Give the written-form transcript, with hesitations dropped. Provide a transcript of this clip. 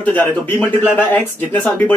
जा रहे हैं, तो B multiply by x, जितने साल भी।